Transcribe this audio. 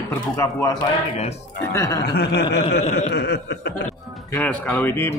Berbuka puasa ini guys. Guys, kalau ini